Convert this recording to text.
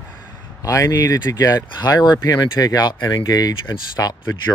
I needed to get high RPM and take out and engage and stop the jerk.